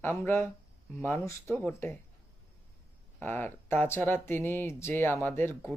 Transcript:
আমরা মানুষ তো বটে। আর তাছাড়া তিনি যে আমাদের।